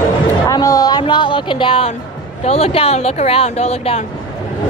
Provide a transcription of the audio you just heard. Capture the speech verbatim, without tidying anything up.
I'm a little, I'm not looking down. Don't look down, look around, don't look down.